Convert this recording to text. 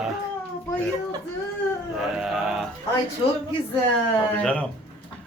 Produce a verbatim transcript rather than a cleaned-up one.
Aa, bayıldım. Ya. Ay çok güzel. Tabii canım.